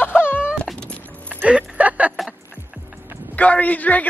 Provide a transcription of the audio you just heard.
Carter, you drinking?